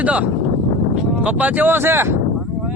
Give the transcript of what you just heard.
તો કપા કેવો છે?